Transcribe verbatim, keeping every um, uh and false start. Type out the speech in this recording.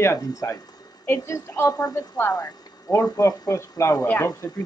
Add inside? It's just all-purpose flour. All-purpose flour. Yeah. Donc c'est une.